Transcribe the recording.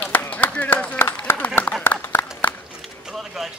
Hello, guys.